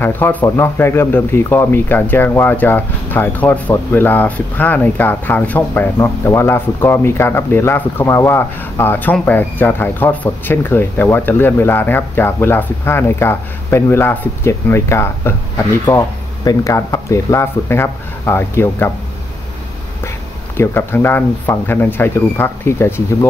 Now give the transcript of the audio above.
ถ่ายทอดสดเนาะแรกเริ่มเดิมทีก็มีการแจ้งว่าจะถ่ายทอดสดเวลา 15 นาฬิกาทางช่อง 8 เนาะแต่ว่าล่าสุดก็มีการอัปเดตล่าสุดเข้ามาว่าช่อง 8 จะถ่ายทอดสดเช่นเคย แต่ว่าจะเลื่อนเวลานะครับจากเวลา 15 นาฬิกาเป็นเวลา 17 นาฬิกาอันนี้ก็เป็นการอัปเดตล่าสุดนะครับเกี่ยวกับทางด้านฝั่งธนัญชัยจรูญภักดิ์ที่จะชิงแชมป์โลก